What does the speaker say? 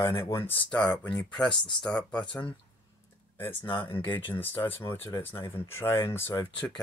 And it won't start. When you press the start button, it's not engaging the starter motor, it's not even trying. So I've took